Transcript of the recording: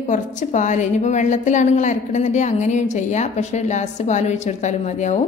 കുറച്ച് പാല്, ഇനിയിപ്പോൾ വെള്ളത്തിലാണ് നിങ്ങൾ അരക്കണമെന്നുണ്ടെങ്കിൽ അങ്ങനെയും ചെയ്യാം, പക്ഷേ ലാസ്റ്റ് പാൽ ഒഴിച്ചെടുത്താലും മതിയാവും.